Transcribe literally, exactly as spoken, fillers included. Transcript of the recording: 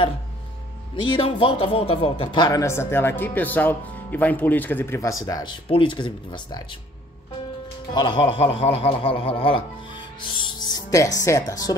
E não, volta, volta, volta. Para nessa tela aqui, pessoal, e vai em políticas de privacidade. Políticas de privacidade. Rola, rola, rola, rola, rola, rola, rola, rola. Seta sobre.